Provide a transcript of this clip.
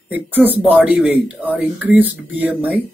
Excess body weight or increased BMI.